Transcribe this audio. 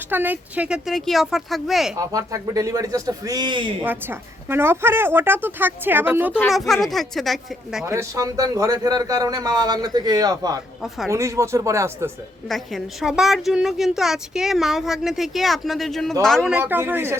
নেই, সেক্ষেত্রে কি অফার থাকবে? অফার থাকবে, ডেলিভারি চার্জটা ফ্রি। ও আচ্ছা, মানে অফারে ওটা তো থাকছে, আবার নতুন অফারও থাকছে। দেখেন, ঘরের সন্তান ঘরে ফেরার কারণে মামা বাংলা থেকে এই অফার। অফার। 19 বছর পরে আসতেছে। দেখেন, সবার জন্য কিন্তু আজকে মামা ভাগ্নে থেকে আপনাদের জন্য দারুণ একটা অফার।